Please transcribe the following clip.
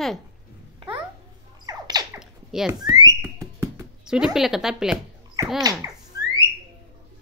Yes. Sweetie pile kata pile. Yes.